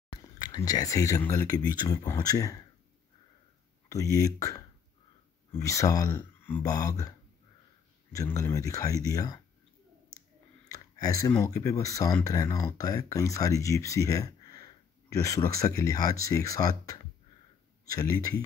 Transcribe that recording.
जैसे ही जंगल के बीच में पहुँचे तो ये एक विशाल बाघ जंगल में दिखाई दिया। ऐसे मौके पे बस शांत रहना होता है। कई सारी जिप्सी है जो सुरक्षा के लिहाज से एक साथ चली थी।